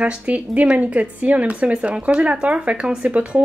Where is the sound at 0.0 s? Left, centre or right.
Right.